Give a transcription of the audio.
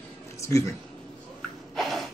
Excuse me.